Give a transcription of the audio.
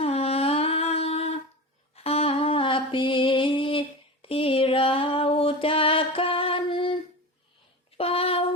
5 ปี ที่เราจากกัน เฝ้า